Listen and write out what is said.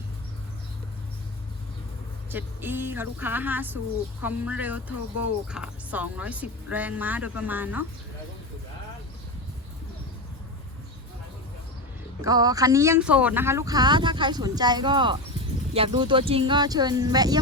7E ค่ะลูกค้า 5 สูบ common rail เทอร์โบค่ะ 210 แรงม้าโดยประมาณเนาะ ก็คันนี้ยังโสดนะคะ ลูกค้าถ้าใครสนใจก็ อยากดูตัวจริงก็เชิญแวะเยี่ยม